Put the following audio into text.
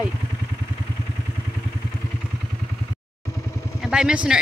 Everybody missing her.